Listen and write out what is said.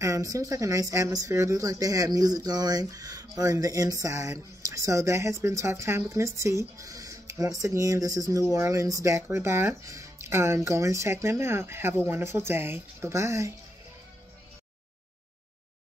Seems like a nice atmosphere. Looks like they had music going on the inside. So that has been Talk Time with Miss T. Once again, this is New Orleans Daiquiri Bar. Go and check them out. Have a wonderful day. Bye-bye.